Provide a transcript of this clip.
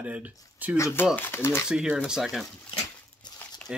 Added to the book, and you'll see here in a second.